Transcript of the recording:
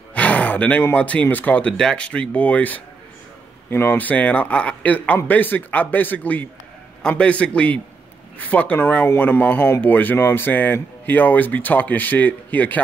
The name of my team is called the Dak Street Boys. You know what I'm saying? I'm basically fucking around with one of my homeboys, you know what I'm saying? He always be talking shit. He a